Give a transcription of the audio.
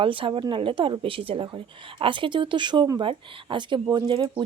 সাবান নাড়লে তো আরও বেশি জ্বালা করে। আজকে যেহেতু সোমবার, আজকে বোন যাবে।